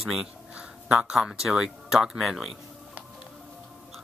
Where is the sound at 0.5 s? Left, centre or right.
Centre.